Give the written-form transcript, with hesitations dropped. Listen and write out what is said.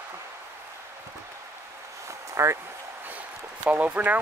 Alright. Fall over now.